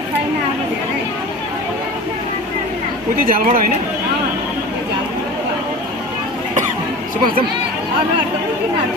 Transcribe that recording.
उ त्यो झ्यालबाट होइन? सुभाष।